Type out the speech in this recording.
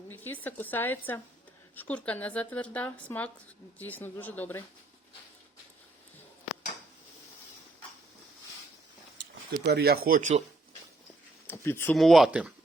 Їсться, кусається, шкурка не затверда, смак дійсно дуже добрий. Тепер я хочу підсумувати.